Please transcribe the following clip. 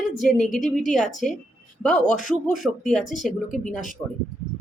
যে নেগেটিভিটি আছে বা অশুভ শক্তি আছে সেগুলোকে বিনাশ করে।